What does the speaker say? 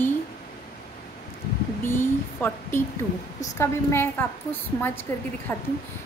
B42, उसका भी मैं आपको स्मज करके दिखाती हूँ।